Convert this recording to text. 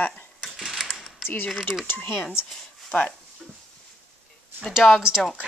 It's easier to do with two hands, but the dogs don't.